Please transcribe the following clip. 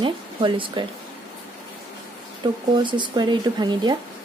A whole square. তো কছ square এইটো ভাঙি দিয়া।